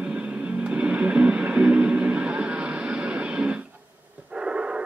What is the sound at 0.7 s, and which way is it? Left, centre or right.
Music, right.